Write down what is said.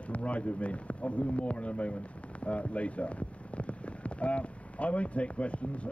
From right of me, of whom more in a moment later. I won't take questions.